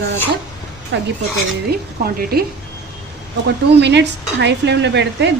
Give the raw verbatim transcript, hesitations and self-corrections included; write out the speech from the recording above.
తర్వాత తగ్గిపోతుంది ఇది క్వాంటిటీ. ఒక two minutes high ఫ్లేమ్లో పెడితే.